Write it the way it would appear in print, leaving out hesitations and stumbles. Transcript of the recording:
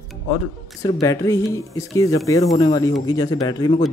और सिर्फ बैटरी ही इसकी रिपेयर होने वाली होगी। जैसे बैटरी में कोई